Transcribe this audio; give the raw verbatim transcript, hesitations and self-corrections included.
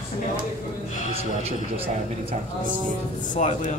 This is where I triggered Josiah many times with this one. Slightly.